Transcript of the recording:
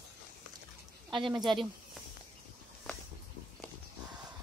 आज मैं जा रही हूँ।